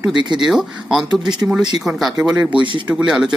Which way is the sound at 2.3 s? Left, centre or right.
Centre.